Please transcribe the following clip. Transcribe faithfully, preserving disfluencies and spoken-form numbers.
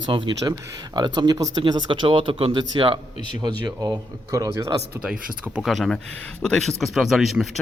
Są w niczym, ale co mnie pozytywnie zaskoczyło, to kondycja, jeśli chodzi o korozję. Zaraz tutaj wszystko pokażemy. Tutaj wszystko sprawdzaliśmy wcześniej.